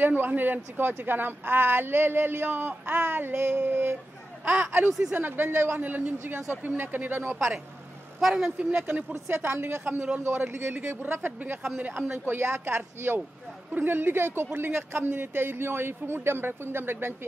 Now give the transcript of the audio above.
Leen wax ni leen ci kaw ci kanam, allez les lions, allez. Ah, Aliou Cissé nag, dañ lay wax ne la ñun Ziguinchor fi mu nekk nii dañoo pare, pare nañ fi mu nekk nii pour seetaan li nga xam ne loolu nga war a liggéey, liggéey bu rafet bi nga xam ne ni am nañ ko yaakaar ci yow pour nga liggéey ko, pour li nga xam ne ni tey lions yi fu mu dem rek, fu ñu dem rek dañ fi.